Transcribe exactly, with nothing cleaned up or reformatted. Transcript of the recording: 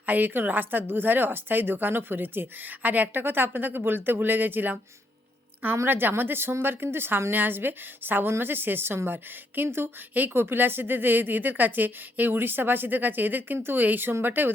আর এরকম রাস্তার দুধারে অস্থায়ী দোকানও পড়েছে। আর একটা কথা আপনাদেরকে বলতে ভুলে গেছিলাম, আমরা যে আমাদের সোমবার কিন্তু সামনে আসবে, শ্রাবণ মাসের শেষ সোমবার। কিন্তু এই কপিলাসীদের এদের কাছে, এই উড়িষ্যাবাসীদের কাছে, এদের কিন্তু এই সোমবারটাই।